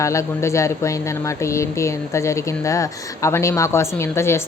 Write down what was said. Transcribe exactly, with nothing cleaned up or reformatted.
చాలా గుండె జారిపోయింది అనమాట. ఏంటి ఎంత జరిగిందా, అవని మా కోసం ఎంత చేస్తుంది.